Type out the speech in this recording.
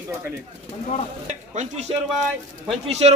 2500 रुपये, 2500.